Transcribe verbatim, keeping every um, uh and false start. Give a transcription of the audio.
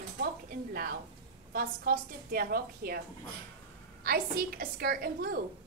Rock in Blau. Was kostet der Rock hier? I seek a skirt in blue.